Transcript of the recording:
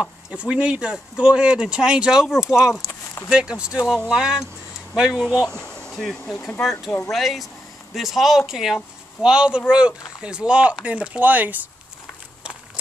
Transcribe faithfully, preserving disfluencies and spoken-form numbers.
If we need to go ahead and change over while the victim's still on line, maybe we want to convert to a raise, this hall cam, while the rope is locked into place,